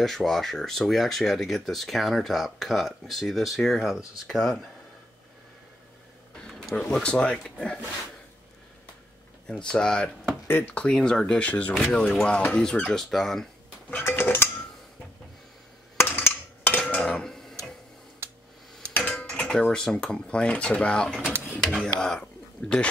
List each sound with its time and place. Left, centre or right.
0.0 s speech: centre
6.3 s speech: centre
9.5 s speech: centre
11.9 s speech: centre
13.8 s dishes: left
16.0 s a sound: left
16.9 s tick-tock: centre
18.9 s a sound: left
19.2 s dishes: centre
19.7 s speech: centre